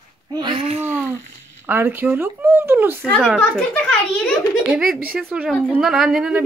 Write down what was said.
Aa, arkeolog mu oldunuz siz artık? Batırdık her yeri. Evet, bir şey soracağım. Bundan annene.